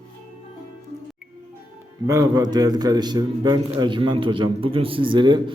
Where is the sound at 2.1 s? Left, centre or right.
Centre.